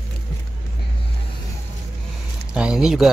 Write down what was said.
Nah, ini juga.